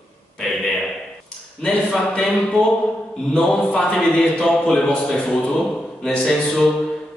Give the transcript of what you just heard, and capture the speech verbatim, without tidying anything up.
Per idea. Nel frattempo non fate vedere troppo le vostre foto, nel senso.